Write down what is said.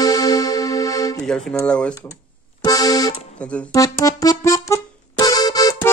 Y ya al final hago esto. Entonces.